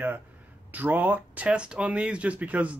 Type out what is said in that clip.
draw test on these just because